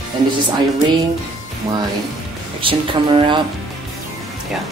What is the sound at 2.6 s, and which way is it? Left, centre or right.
Speech, right.